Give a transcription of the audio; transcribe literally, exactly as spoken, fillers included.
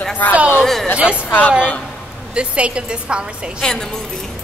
So just for the sake of this conversation. And the movie.